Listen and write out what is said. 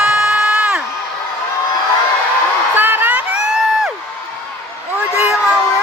사랑해! 오지 마.